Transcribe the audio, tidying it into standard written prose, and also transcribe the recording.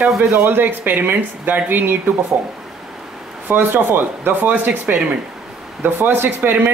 Up with all the experiments that we need to perform. First of all, the first experiment. The first experiment.